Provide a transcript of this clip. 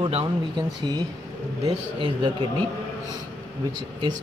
Go down, we can see this is the kidney, which is